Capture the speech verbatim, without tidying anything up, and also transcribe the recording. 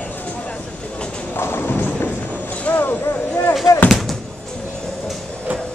Oh, get it, yeah, get it.